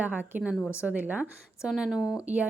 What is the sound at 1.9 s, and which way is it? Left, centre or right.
Speech, centre.